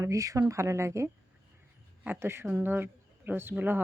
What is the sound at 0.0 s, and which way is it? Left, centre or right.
A woman's voice, right.